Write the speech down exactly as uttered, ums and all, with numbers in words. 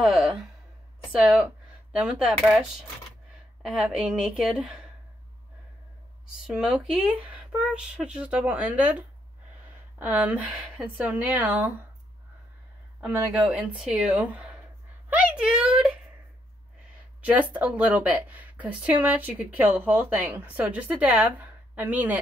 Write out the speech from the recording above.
Uh, so, done with that brush. I have a Naked Smoky brush, which is double-ended. Um, and so now I'm gonna go into, hi dude, just a little bit, because too much you could kill the whole thing. So just a dab, I mean it.